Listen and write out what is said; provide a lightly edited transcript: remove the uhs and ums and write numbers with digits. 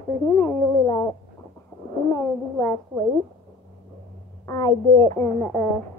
For Humanity last week, I didn't.